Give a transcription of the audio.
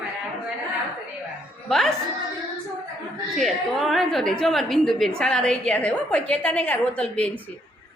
બસ છે તો વાંધો નહીં. જો મારા બિંદુબેન સારા રહી ગયા છે હો, કોઈ કહેતા નહીં કે આ રોતલ બેન છે.